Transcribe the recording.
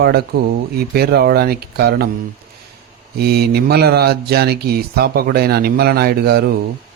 వాడకు ఈ పేరు రావడానికి కారణం ఈ నిమ్మల రాజ్యానికి స్థాపకుడైన నిమ్మల నాయుడు గారు.